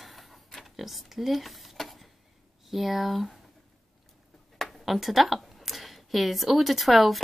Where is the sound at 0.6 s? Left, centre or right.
Centre.